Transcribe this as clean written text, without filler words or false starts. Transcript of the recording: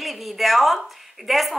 Video gde smo